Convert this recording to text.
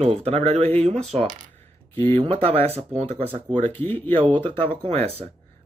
Novo, tá? Na verdade eu errei uma só. Que uma tava essa ponta com essa cor aqui e a outra tava com essa.